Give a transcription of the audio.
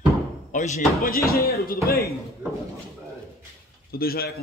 Ó o engenheiro. Bom dia, engenheiro, tudo bem? Tudo jóia com